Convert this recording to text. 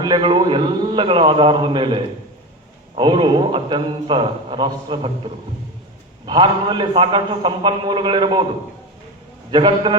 ಮೌಲ್ಯಗಳು ಎಲ್ಲಗಳ ಆಧಾರದ ಮೇಲೆ ಅವರು ಅತ್ಯಂತ ರಾಷ್ಟ್ರಭಕ್ತರು. ಭಾರತದಲ್ಲಿ ಸಾಕಷ್ಟು ಸಂಪನ್ಮೂಲಗಳಿರಬಹುದು, ಜಗತ್ತಿನಲ್ಲಿ.